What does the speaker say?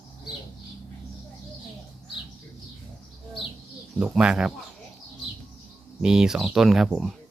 ดกมากครับ มี2ต้นครับผม